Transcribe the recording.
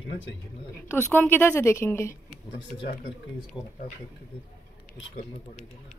देखना चाहिए ना। तो उसको हम किधर से देखेंगे? उधर से जा करके इसको हटा करके देख, कुछ करना पड़ेगा ना।